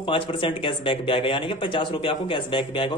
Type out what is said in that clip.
5% cashback भी आएगा, यानी कि 50 रुपये आपको कैशबैक भी आएगा।